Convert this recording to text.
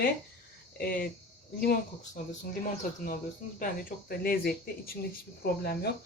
Ve limon kokusunu alıyorsunuz. Limon tadını alıyorsunuz. Bence çok da lezzetli. İçimde hiçbir problem yok.